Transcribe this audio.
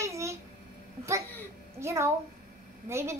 But, you know, maybe.